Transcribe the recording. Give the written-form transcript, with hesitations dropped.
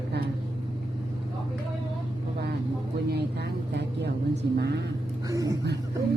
ค่ะ เพราะว่าผู้ใหญ่ทางจ้าเกี่ยวเพิ่นสิมา